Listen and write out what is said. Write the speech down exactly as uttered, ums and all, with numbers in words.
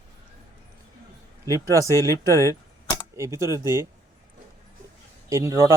লিফটার আছে, লিফটারের এই ভিতরে দিয়ে এই রড।